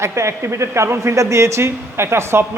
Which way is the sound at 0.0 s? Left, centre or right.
Right.